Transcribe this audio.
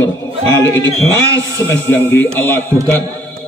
Kali ini keras smash yang dilakukan.